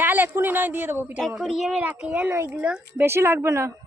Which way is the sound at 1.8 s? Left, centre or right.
Centre.